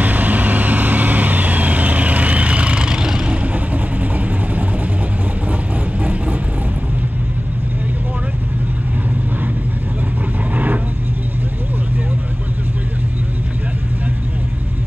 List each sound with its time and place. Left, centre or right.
0.0 s vehicle: right
3.4 s vehicle: right
10.5 s vehicle: right